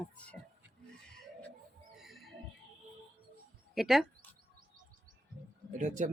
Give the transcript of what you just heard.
আচ্ছা, এটা? এটা হচ্ছে।